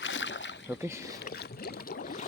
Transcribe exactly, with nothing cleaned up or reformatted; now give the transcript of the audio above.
Okay.